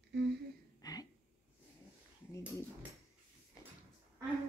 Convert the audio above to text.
Mm-hmm. All right.